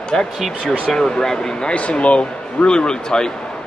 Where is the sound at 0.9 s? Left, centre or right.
Centre.